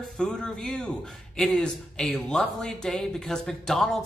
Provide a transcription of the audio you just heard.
Food review. It is a lovely day because McDonald's